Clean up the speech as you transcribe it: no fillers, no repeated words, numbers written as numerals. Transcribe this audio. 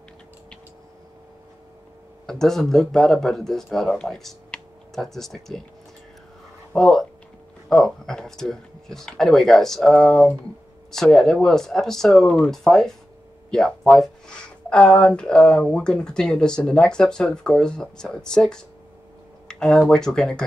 It doesn't look better, but it is better, like, statistically. Well, oh, I have to just... Anyway, guys, so yeah, that was episode 5. Yeah, 5. And we're gonna continue this in the next episode, of course, episode 6. Which we're gonna